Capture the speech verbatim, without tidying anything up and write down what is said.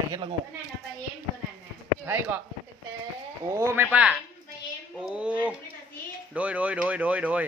เฮ็ดละโงก ตัวนั้นน่ะไปเอ็มตัวนั้นน่ะ ไผก็ โอ้แม่ป้า ไปเอ็ม โอ้ โดยโดยโดยโดยโดย.